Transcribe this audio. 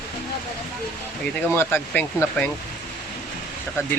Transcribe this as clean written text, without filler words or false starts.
Nakita ko mga tag pink na pink. Tsaka.